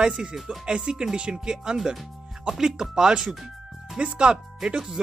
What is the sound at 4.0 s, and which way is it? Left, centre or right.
Speech, right.